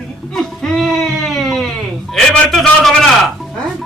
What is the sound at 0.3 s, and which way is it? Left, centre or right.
Baby cry, centre.